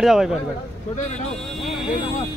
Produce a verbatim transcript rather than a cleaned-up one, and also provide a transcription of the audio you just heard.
जाओ भाई, बैठ जाओ।